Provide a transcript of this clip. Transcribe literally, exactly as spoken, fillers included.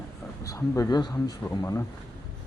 삼백에 삼십오만 원.